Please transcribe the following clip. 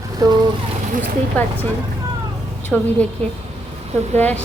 তো বুঝতেই পারছেন ছবি দেখে। তো গ্যাস।